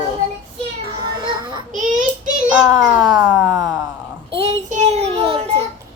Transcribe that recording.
ആ.